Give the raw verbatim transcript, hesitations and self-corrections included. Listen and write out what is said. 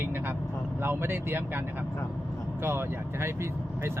ริงนะครับ ครับ เราไม่ได้เตรียมกันนะครับ ครับครับ ก็อยากจะให้พี่ไพศาล